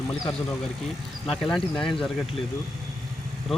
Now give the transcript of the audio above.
మల్లికార్జునరావు గారికి నాకు ఎలాంటి న్యాయం జరగట్లేదు.